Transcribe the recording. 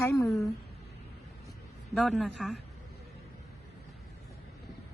ช้มือ ด้นนะคะ